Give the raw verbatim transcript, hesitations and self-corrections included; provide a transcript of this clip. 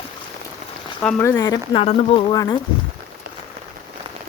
അപ്പം നമ്മൾ നേരെ നടന്നു പോവുകയാണ്.